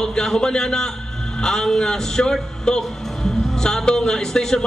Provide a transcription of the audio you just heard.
Ug human niya na ang short talk sa atong station.